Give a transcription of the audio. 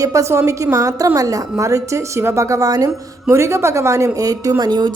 അയ്യപ്പസ്വാമിക്ക് മാത്രമല്ല, മറിച്ച് ശിവഭഗവാനും മുരുക ഭഗവാനും ഏറ്റവും.